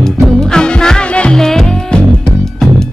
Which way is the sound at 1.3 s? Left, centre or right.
Centre.